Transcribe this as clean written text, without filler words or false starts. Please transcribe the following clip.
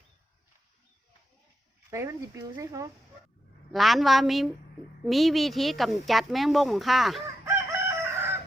ไปมันสิปิวใส่เขา หลานว่ามีวิธีกำจัดแมงบ้งค่ะ